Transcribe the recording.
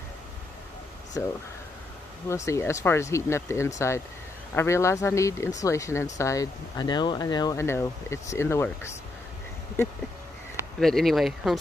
So we'll see. As far as heating up the inside, I realize I need insulation inside. I know, I know, I know. It's in the works. But anyway, home.